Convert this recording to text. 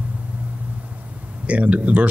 And verse